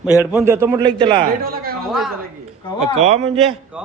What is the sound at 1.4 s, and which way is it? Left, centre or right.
Speech, right.